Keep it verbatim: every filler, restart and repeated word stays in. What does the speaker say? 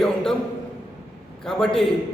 ఉంటాం. కాబట్టి.